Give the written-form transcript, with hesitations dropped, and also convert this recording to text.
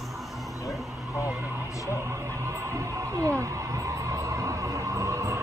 Ja.